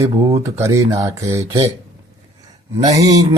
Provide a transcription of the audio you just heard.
ભૂત કરી નાખે છે. નહીં.